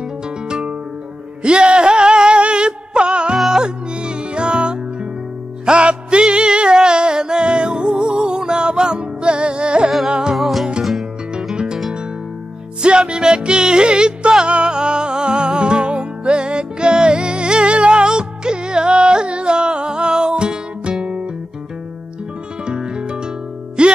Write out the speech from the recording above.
Y España tiene una bandera. Si a mí me quitan de que la quiera. Y